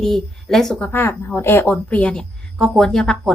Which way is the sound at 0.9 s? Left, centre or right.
Left.